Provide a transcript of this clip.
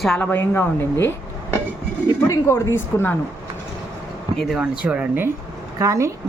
చాలా భయంగా ఉండింది. ఇప్పుడు ఇంకోటి తీసుకున్నాను, ఇదిగోండి చూడండి. కానీ.